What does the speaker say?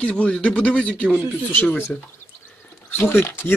Якісь будуть. Ти подивись, які вони підсушилися. Слухай,